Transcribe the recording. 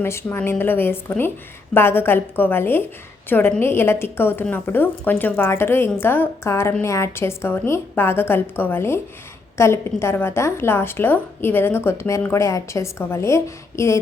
మిశ్రమాన్ని ఇందులో వేసుకొని బాగా కలుపుకోవాలి. చూడండి, ఇలా థిక్ అవుతున్నప్పుడు కొంచెం వాటరు ఇంకా కారంని యాడ్ చేసుకొని బాగా కలుపుకోవాలి. కలిపిన తర్వాత లాస్ట్లో ఈ విధంగా కొత్తిమీరని కూడా యాడ్ చేసుకోవాలి. ఇది.